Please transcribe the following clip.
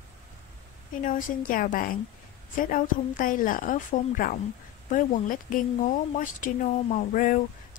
Mino xin chào bạn. Set áo thun tay lỡ phôn rộng với quần legging ngố Moschino màu rêu.